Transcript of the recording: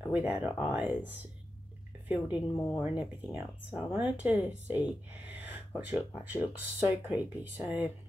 Without her eyes filled in more and everything else. So I wanted to see what she looked like. She looks so creepy. So